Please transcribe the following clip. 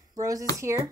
Roses here.